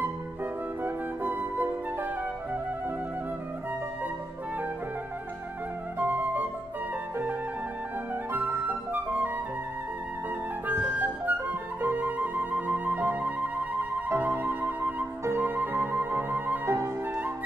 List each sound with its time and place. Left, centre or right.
0.8 s flute: right
5.9 s flute: right
8.3 s flute: right
10.7 s flute: right
14.0 s music: right
16.7 s flute: right